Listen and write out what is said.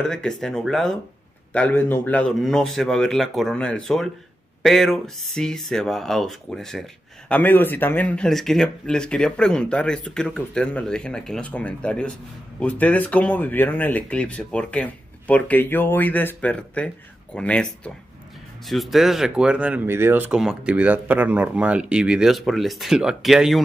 De que esté nublado, tal vez nublado no se va a ver la corona del sol, pero sí se va a oscurecer. Amigos, y también les quería preguntar, esto quiero que ustedes me lo dejen aquí en los comentarios. ¿Ustedes cómo vivieron el eclipse? ¿Por qué? Porque yo hoy desperté con esto. Si ustedes recuerdan en videos como Actividad Paranormal y videos por el estilo, aquí hay un